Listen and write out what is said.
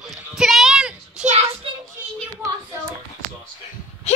Today I'm Preston G. Wasso.